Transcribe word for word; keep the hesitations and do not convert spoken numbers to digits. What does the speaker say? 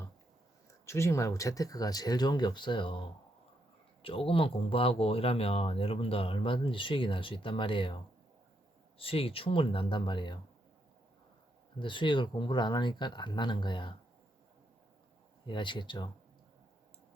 주식 말고 재테크가 제일 좋은 게 없어요. 조금만 공부하고 이러면 여러분들 얼마든지 수익이 날 수 있단 말이에요. 수익이 충분히 난단 말이에요. 근데 수익을 공부를 안 하니까 안 나는 거야. 이해하시겠죠?